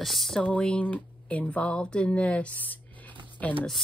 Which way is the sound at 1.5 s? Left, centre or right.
Left.